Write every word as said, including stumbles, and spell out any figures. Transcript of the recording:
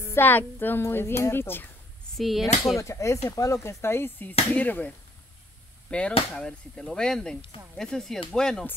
Exacto, muy es bien cierto. Dicho. Sí, Mira, es cierto. Colocha, ese palo que está ahí sí sirve. Pero a ver si te lo venden. Ese sí es bueno.